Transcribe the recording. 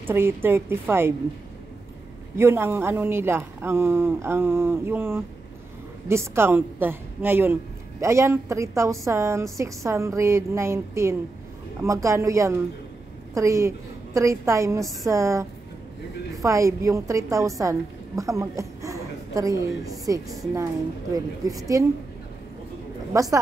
335. Yun ang ano nila, ang yung discount ngayon. Ayan, 3,619. Magkano yan? 3 times 5, yung 3,000. Ba, 3, 6, 9, 12, 15. Basta.